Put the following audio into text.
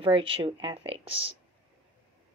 Virtue ethics.